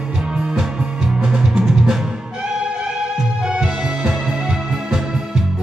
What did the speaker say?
(no speech)